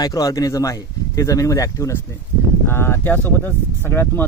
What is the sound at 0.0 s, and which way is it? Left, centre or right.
Speech, left.